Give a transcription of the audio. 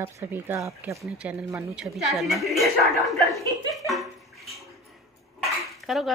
आप सभी का आपके अपने channel Manu Chhavi Sharma. Video short on कर ली। करो।